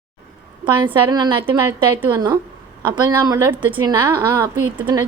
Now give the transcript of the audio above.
പഞ്ചസാര നന്നായിട്ട് മെൽറ്റായിട്ട് വന്നു. അപ്പോൾ നമ്മൾ എടുത്ത് വെച്ചിരുന്ന പീത്തത്തിന്റെ.